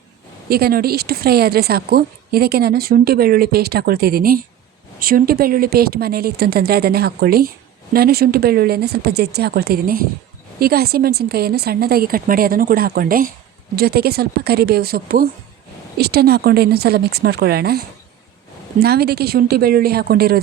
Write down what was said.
ಈಗ ನೋಡಿ, ಇಷ್ಟು ಫ್ರೈ ಆದರೆ ಸಾಕು. ಇದಕ್ಕೆ ನಾನು ಶುಂಠಿ ಬೆಳ್ಳುಳ್ಳಿ ಪೇಸ್ಟ್ ಹಾಕ್ಕೊಳ್ತಿದ್ದೀನಿ. ಶುಂಠಿ ಬೆಳ್ಳುಳ್ಳಿ ಪೇಸ್ಟ್ ಮನೇಲಿ ಇತ್ತು ಅಂತಂದರೆ ಅದನ್ನೇ ಹಾಕ್ಕೊಳ್ಳಿ. ನಾನು ಶುಂಠಿ ಬೆಳ್ಳುಳ್ಳಿಯನ್ನು ಸ್ವಲ್ಪ ಜಜ್ಜಿ ಹಾಕ್ಕೊಳ್ತಿದ್ದೀನಿ. ಈಗ ಹಸಿಮೆಣಸಿನ್ಕಾಯಿಯನ್ನು ಸಣ್ಣದಾಗಿ ಕಟ್ ಮಾಡಿ ಅದನ್ನು ಕೂಡ ಹಾಕ್ಕೊಂಡೆ. ಜೊತೆಗೆ ಸ್ವಲ್ಪ ಕರಿಬೇವು ಸೊಪ್ಪು ಇಷ್ಟನ್ನು ಹಾಕ್ಕೊಂಡು ಇನ್ನೊಂದು ಸಲ ಮಿಕ್ಸ್ ಮಾಡ್ಕೊಳ್ಳೋಣ. ನಾವಿದಕ್ಕೆ ಶುಂಠಿ ಬೆಳ್ಳುಳ್ಳಿ ಹಾಕ್ಕೊಂಡಿರೋದ್ರಿಂದ.